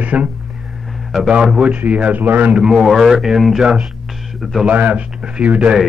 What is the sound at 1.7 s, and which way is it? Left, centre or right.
Speech, right.